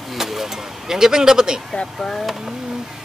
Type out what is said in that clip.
Gila, Mak. Yang gepeng dapat nih? Dapat.